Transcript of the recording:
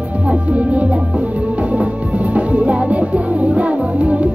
走り出す。きらめく水面に。